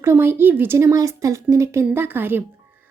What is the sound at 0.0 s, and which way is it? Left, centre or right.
Speech, right.